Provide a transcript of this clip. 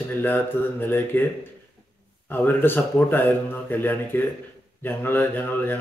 ഇല്ലാത്ത നിലയ്ക്ക് അവരുടെ സപ്പോർട്ടായിരുന്നു കല്യാണിക്ക്. ഞങ്ങൾ.